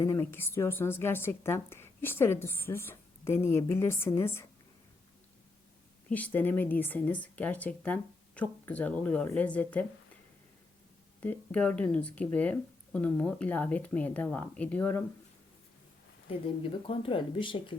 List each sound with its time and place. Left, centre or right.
0.0 s a woman's voice: centre
6.1 s speech: centre
11.2 s speech: centre
16.6 s speech: left